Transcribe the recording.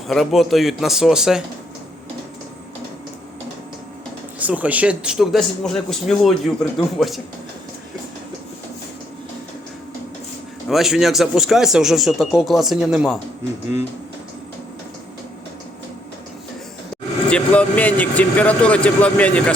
Работають насоси. Слухай, ще штук 10 можна якусь мелодію придумати. Бач, він як запускається, вже все, такого клацання нема. Угу. Теплообменник, температура теплообменника.